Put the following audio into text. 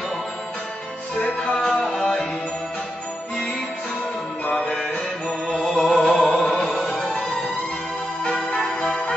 の世界いつまでも。